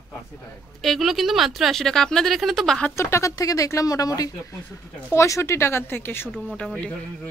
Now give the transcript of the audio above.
এগুলো কিন্তু মাত্র 80 টাকা। আপনাদের এখানে তো 72 টাকার থেকে দেখলাম মোটামুটি, 65 টাকার থেকে শুরু মোটামুটি।